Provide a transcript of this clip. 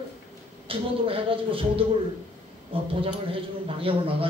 기본으로 해가지고 소득을 보장을 해주는 방향으로 나가.